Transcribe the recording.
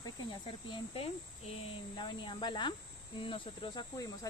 Pequeña serpiente en la avenida Ambalá. Nosotros acudimos al